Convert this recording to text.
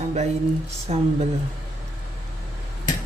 Tambahin sambal.